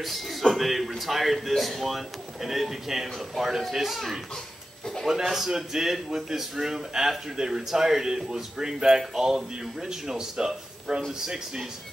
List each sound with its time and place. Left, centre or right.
0.0 s speech: centre
5.3 s speech: centre